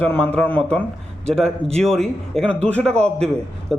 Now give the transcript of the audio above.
মান্ত্রার মতন, যেটা জিওরই, এখানে 200 টাকা অফ দেবে। তো।